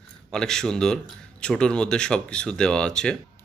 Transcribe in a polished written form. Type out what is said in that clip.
অনেক সুন্দর, ছোটোর মধ্যে সব কিছু দেওয়া আছে।